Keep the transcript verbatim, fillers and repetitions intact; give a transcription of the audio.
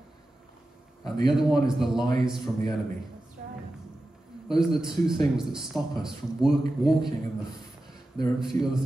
And the other one is the lies from the enemy. That's right. Those are the two things that stop us from work, walking in the... F- there are a few other